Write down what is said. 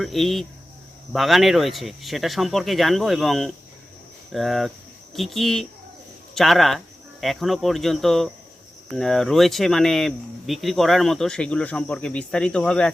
এই বাগানে রয়েছে সেটা সম্পর্কে জানবো এবং কি কি চারা এখনও পর্যন্ত রয়েছে মানে বিক্রি করার মতো, সেগুলো সম্পর্কে বিস্তারিতভাবে।